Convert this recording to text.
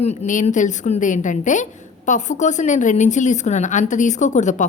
నేను తెలుసుకున్నది ఏంటంటే పఫ్ కోసం నేను 2 ఇంచులు తీసుకున్నాను, అంత తీసుకోకూడదు.